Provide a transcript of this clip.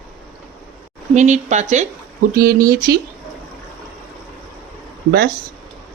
Minute 5 ফুটিয়ে নিয়েছি, ব্যাস।